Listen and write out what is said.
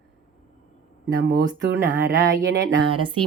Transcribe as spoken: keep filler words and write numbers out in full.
நமோஸ்து Narayana நாரசிம்.